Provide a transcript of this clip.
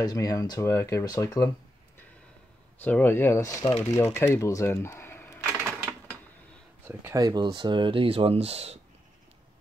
Saves me having to go recycle them. So right, yeah, let's start with the old cables then. So cables, so these ones,